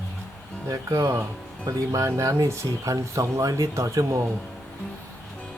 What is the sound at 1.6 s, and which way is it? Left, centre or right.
Speech, right.